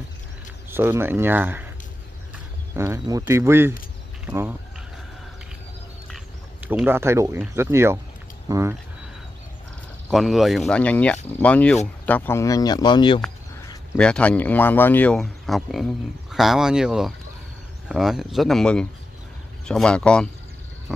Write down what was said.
Sơn lại nhà. Đấy, mua tivi. Đó. Cũng đã thay đổi rất nhiều. Đấy. Con người cũng đã nhanh nhẹn bao nhiêu, tác phong nhanh nhẹn bao nhiêu, bé Thành ngoan bao nhiêu, học cũng khá bao nhiêu rồi. Đấy, rất là mừng cho bà con.